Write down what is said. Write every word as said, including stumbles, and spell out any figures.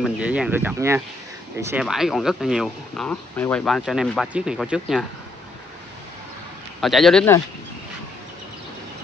Mình dễ dàng lựa chọn nha. Thì xe bãi còn rất là nhiều. Đó, may quay ba cho anh em ba chiếc này coi trước nha. Rồi chạy vô đích nè.